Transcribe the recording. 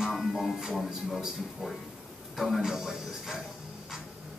Mountain long form is most important. Don't end up like this guy.